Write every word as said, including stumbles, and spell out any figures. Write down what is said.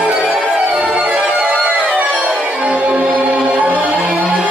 (no speech)